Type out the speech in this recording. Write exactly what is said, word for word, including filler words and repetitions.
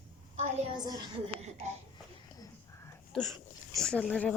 Ali Azar. Dur. Şuralara.